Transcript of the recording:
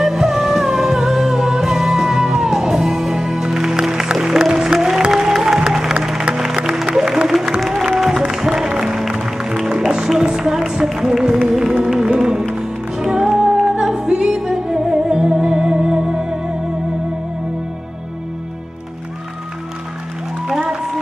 Paure. Sotto la cenere, guardo che cosa c'è e lascio lo spazio a quello che ho da vivere. Grazie.